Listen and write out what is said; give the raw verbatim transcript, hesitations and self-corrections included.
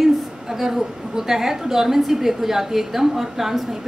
अगर हो, होता है तो डॉर्मेंसी ब्रेक हो जाती है एकदम और प्लांट्स वहीं पे।